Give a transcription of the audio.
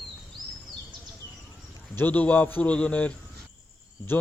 যদুবা পুরোজনের।